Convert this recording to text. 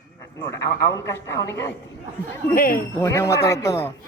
ನೋಡ, ಅವನ ಕಷ್ಟ ಅವನಿಗೆ ಐತಿ. ಫೋನ್ಯಾಗ ಮಾತಾಡತ್ತಾನ.